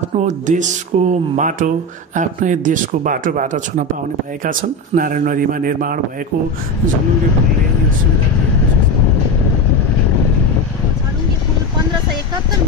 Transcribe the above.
आफ्नो देशको माटो आफ्नै देशको बाटोबाट छुन पाउने भएका छन्। नारायण नदीमा निर्माण भएको झोलुङ्गे पुलले यो सुविधा दिएको छ। झोलुङ्गे पुल 1571।